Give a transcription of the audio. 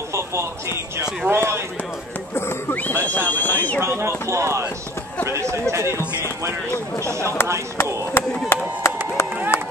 Football team, Jeff Roy. Let's have a nice round of applause for the Centennial Game winners, Shelton High School.